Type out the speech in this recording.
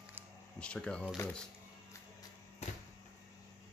Let's check out how it goes.